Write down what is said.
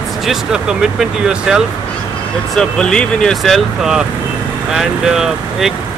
It's just a commitment to yourself. It's a belief in yourself and एक।